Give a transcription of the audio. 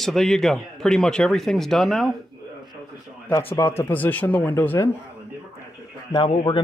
So there you go. Pretty much everything's done now. That's about to position the windows in. Now what we're going